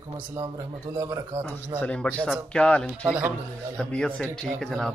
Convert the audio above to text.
अस्सलाम रहमतुल्लाहि वबरकातुहू। सलीम भट्टी साहब, क्या हाल है? ठीक है? अल्हम्दुलिल्लाह। तबीयत से ठीक है जनाब?